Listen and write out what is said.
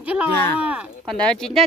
Còn đó chính.